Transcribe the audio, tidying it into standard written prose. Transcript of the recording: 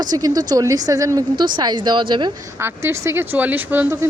হচ্ছে কিন্তু 40 সাইজের কিন্তু সাইজ দেওয়া যাবে, 38 থেকে 44 পর্যন্ত।